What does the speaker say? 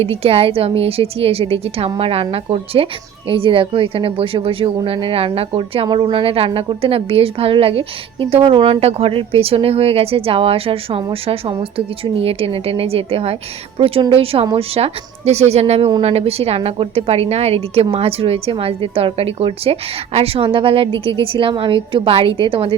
এদিকে আয়। তো আমি এসেছি, এসে দেখি ঠাম্মা রান্না করছে। এই যে দেখো এখানে বসে বসে উনানে রান্না করছে। আমার উনানে রান্না করতে না বেশ ভালো লাগে, কিন্তু আমার উনানটা ঘরের পেছনে হয়ে গেছে, যাওয়া আসার সমস্যা, সমস্ত কিছু নিয়ে টেনে টেনে যেতে হয়, প্রচণ্ডই সমস্যা, যে সেই জন্য আমি উনানে বেশি রান্না করতে পারি না। আর এদিকে মাছ রয়েছে, মাছ দিয়ে তরকারি করছে। আর সন্ধ্যাবেলার দিকে গেছিলাম আমি একটু বাড়িতে, তোমাদের।